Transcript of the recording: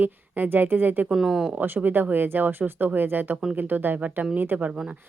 যাইতে যাইতে কোনো অসুবিধা হয়ে যায়, অসুস্থ হয়ে যায়, তখন কিন্তু দায়ভারটা আমি নিতে পারবো না।